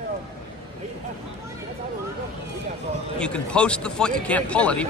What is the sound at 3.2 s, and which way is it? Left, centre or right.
A man's voice, centre.